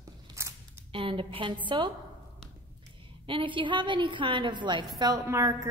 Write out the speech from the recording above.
And a pencil. And if you have any kind of like felt marker